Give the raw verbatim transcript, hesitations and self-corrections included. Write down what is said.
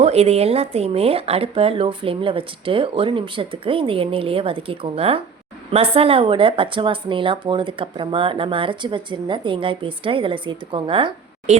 இது எல்லாத்தையுமே அடுப்பை லோ ஃப்ளேமில் வச்சுட்டு ஒரு நிமிஷத்துக்கு இந்த எண்ணெயிலேயே வதக்கிக்கோங்க. மசாலாவோட பச்சை வாசனையெல்லாம் போனதுக்கப்புறமா நம்ம அரைச்சி வச்சுருந்த தேங்காய் பேஸ்ட்டை இதில் சேர்த்துக்கோங்க.